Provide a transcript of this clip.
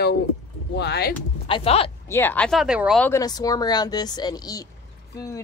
Why. I thought they were all gonna swarm around this and eat food.